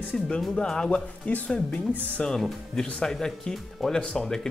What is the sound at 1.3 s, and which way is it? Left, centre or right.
Speech, left.